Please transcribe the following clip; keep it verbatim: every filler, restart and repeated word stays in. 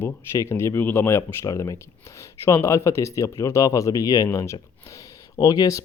Bu. Shaken diye bir uygulama yapmışlar demek ki. Şu anda alfa testi yapılıyor. Daha fazla bilgi yayınlanacak. O G.